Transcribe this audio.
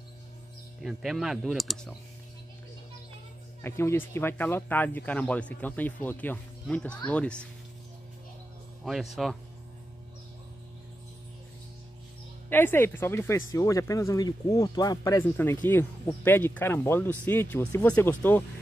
Tem até madura, pessoal. Aqui um dia esse aqui vai estar lotado de carambola. Esse aqui é um tanto de flor aqui, ó. Muitas flores. Olha só. É isso aí, pessoal. O vídeo foi esse hoje. Apenas um vídeo curto apresentando aqui o pé de carambola do sítio. Se você gostou,